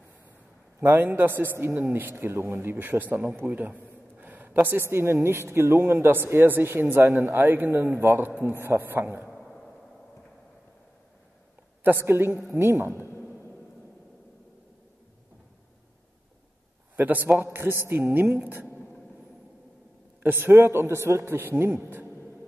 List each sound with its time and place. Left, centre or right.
0.7 s a man's voice: right
9.3 s a sound: centre
11.8 s a man's voice: right
16.9 s a man's voice: right
20.2 s a man's voice: right